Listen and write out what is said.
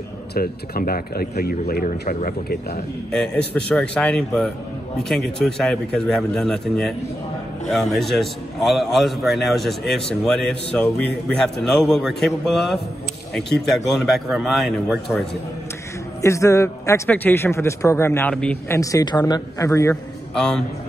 To come back a year later and try to replicate that? It's for sure exciting, but you can't get too excited because we haven't done nothing yet. It's just all of right now is just ifs and what ifs. So we have to know what we're capable of and keep that goal in the back of our mind and work towards it. Is the expectation for this program now to be NCAA tournament every year?